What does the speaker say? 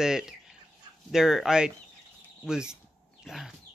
That there, I was.